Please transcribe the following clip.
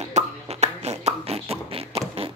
You have a parasitic infection.